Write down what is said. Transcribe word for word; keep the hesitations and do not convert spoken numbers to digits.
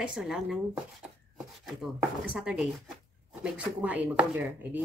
Extra lang ng ito. Pagka Saturday, at may gustong kumain, mag-order, edi.